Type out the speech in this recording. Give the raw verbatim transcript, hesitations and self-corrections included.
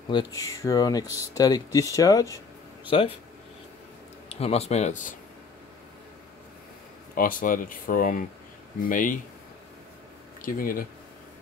Electronic static discharge. Safe. That must mean it's isolated from me giving it a